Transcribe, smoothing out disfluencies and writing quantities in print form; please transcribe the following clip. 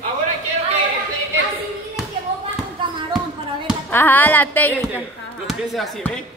Ahora quiero que Así dile que vos vas con camarón para ver la Ajá, la técnica. Los pies así, ¿ven?